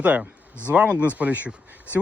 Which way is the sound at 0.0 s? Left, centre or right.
Right.